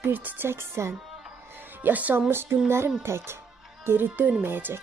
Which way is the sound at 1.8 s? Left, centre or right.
Right.